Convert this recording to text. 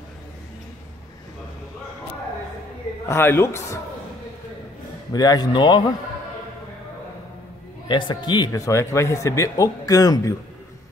A Hilux, embreagem nova. Essa aqui, pessoal, é a que vai receber o câmbio.